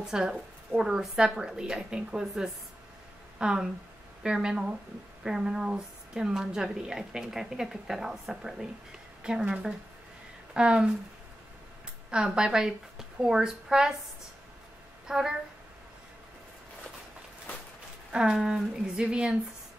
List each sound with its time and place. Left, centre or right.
0.0 s a woman's voice: centre
12.1 s a woman's voice: centre
15.0 s a woman's voice: centre
18.1 s a woman's voice: centre